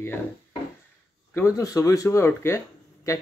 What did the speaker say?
गया है। कि भाई तुम सुबह सुबह उठ के क्या।